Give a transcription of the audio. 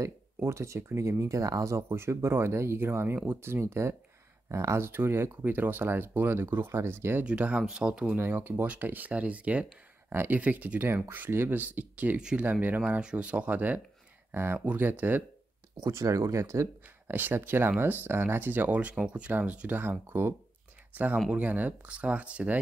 O'rtacha kuniga 1000 tadan a'zo qo'shib, bir oyda 20 000, 30 000 ta auditoriya ko'paytirib olsalaringiz bo'ladi guruhlaringizga. Juda ham sotuvni yoki boshqa ishlaringizga effekti juda ham kuchli. Biz 2-3 yildan beri mana shu sohada o'rgatib, o'quvchilarga o'rgatib ishlab kelamiz. Natija olishgan o'quvchilarimiz juda ham ko'p. Sizlar ham o'rganib, qisqa vaqt ichida.